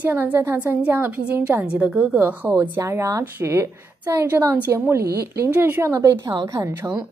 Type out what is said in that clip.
且呢，在他参加了《披荆斩棘的哥哥》后戛然而止。在这档节目里，林志炫呢被调侃成。